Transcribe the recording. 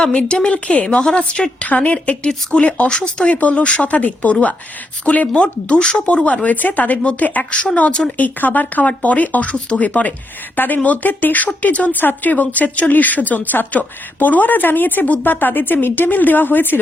Mid day meal খেয়ে মহারাষ্ট্রের ঠানের একটি স্কুলে অসুস্থ হয়ে পড়ল শতাধিক পড়ুয়া। স্কুলে মোট 200 পড়ুয়া রয়েছে, তাদের মধ্যে 109 জন এই খাবার খাওয়ার পরে অসুস্থ হয়ে পড়ে। তাদের মধ্যে 63 জন ছাত্রী এবং 46 জন ছাত্র। পড়ুয়ারা জানিয়েছে, বুধবার তাদের যে mid day meal দেওয়া হয়েছিল।